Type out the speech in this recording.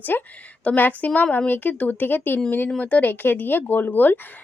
তো ম্যাক্সিমাম আমি একে 2 থেকে 3 মিনিট মতো রেখে দিয়ে গোল গোল।